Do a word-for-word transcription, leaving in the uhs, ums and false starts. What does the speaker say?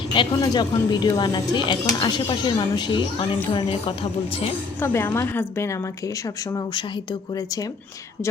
এখনও যখন ভিডিও বানাচ্ছি, এখন আশেপাশের মানুষই অনেক ধরনের কথা বলছে। তবে আমার হাজব্যান্ড আমাকে সবসময় উৎসাহিত করেছে।